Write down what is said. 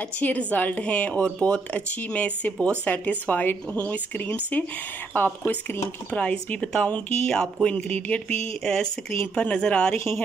अच्छे रिज़ल्ट हैं और बहुत अच्छी, मैं इससे बहुत सेटिस्फाइड हूँ इस क्रीम से। आपको इस क्रीम की प्राइस भी बताऊंगी, आपको इंग्रेडिएंट भी स्क्रीन पर नज़र आ रहे हैं।